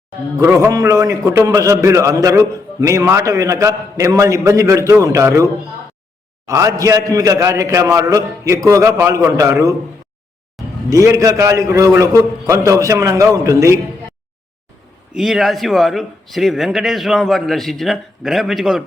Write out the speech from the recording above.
గృహంలోని కుటుంబ సభ్యులు అందరూ మీ మాట వినక మిమ్మల్ని ఇబ్బంది పెడుతూ ఉంటారు. ఆధ్యాత్మిక కార్యక్రమాలలో ఎక్కువగా పాల్గొంటారు. దీర్ఘకాలిక రోగులకు కొంత ఉపశమనంగా ఉంటుంది. ఈ రాశి వారు శ్రీ వెంకటేశ్వర స్వామి వారిని దర్శించిన గ్రహ ప్రతికూల.